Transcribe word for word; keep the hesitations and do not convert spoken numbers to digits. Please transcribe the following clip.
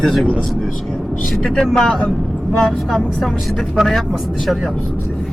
Uygulasın diyorsun yani. Şiddete ma- maruz kalmak istemem ama şiddet bana yapmasın, dışarı yapsın.